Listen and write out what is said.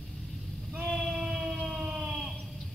Tegak.